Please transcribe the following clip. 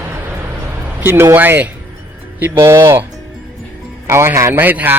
พี่นวย พี่โบ เอาอาหารมาให้ทาน